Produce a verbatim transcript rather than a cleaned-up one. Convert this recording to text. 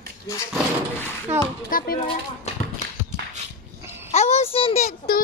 Oh, copy mo na. I will send it to.